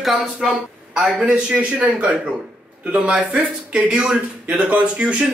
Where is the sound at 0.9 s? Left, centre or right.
Right.